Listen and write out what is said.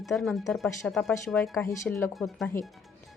तर नंतर पश्चात्तापाशिवाय काही शिल्लक होत नाही.